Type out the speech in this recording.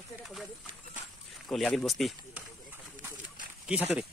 কলিয়াবিল বস্তি। কি ছাতুরি?